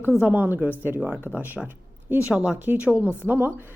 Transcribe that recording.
Yakın zamanı gösteriyor arkadaşlar. İnşallah ki hiç olmasın ama.